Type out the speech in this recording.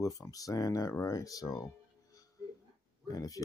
If I'm saying that right. So, and if you